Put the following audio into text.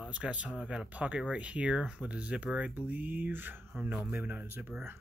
It's got some. I got a pocket right here with a zipper, I believe. Or no, maybe not a zipper.